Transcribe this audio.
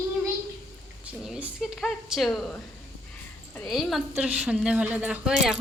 চিনি বিস্কিট খাচ্ছ? আর এই মাত্র সন্ধে হলো দেখো। এখন।